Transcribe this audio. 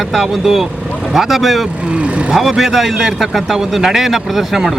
ಅಂತ ಒಂದು ಭಾವಭೇದ ಇಲ್ಲದೆ ಇರತಕ್ಕಂಥ ಒಂದು ನಡೆಯನ್ನು ಪ್ರದರ್ಶನ ಮಾಡಬೇಕು.